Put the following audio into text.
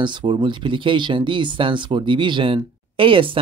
Stands for multiplication, D stands for division, A stands